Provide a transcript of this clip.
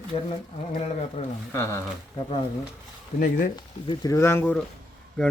German അങ്ങനെയുള്ള പേപ്പറുകളാണ്. പേപ്പറാണ്. പിന്നെ ഇത് തിരുവിതാംകൂർ.